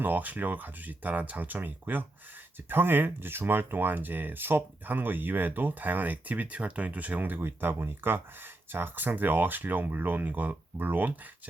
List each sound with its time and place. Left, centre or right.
0.0 s speech: right